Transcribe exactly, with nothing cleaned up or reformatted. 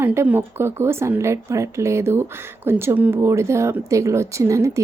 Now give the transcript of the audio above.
అంటే మొక్కకు సన్లైట్ పడట్లేదు, కొంచెం బూడిద తెగులు వచ్చిందని.